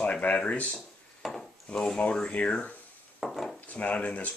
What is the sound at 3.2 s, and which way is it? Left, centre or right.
Dishes, centre.